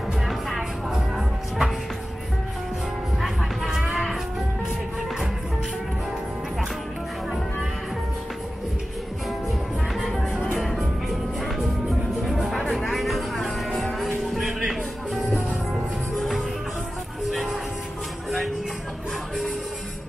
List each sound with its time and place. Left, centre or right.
0.3 s music: centre
3.2 s music: centre
9.5 s music: centre